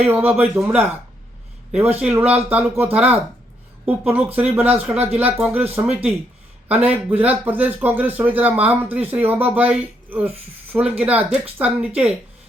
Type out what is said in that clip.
ઓબાભાઈ ધુમડા, રહેવાસી લુણાલ, તાલુકો થરાદ, ઉપપ્રમુખ શ્રી બનાસકાંઠા જિલ્લા કોંગ્રેસ સમિતિ અને ગુજરાત પ્રદેશ કોંગ્રેસ સમિતિના મહામંત્રી શ્રી ઓબાભાઈ સોલંકીના અધ્યક્ષસ્થાન નીચે.